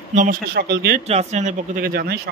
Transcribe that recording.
নমস্কার সকলকে, ট্রাস্ট চ্যানেলের পক্ষ থেকে জানাই।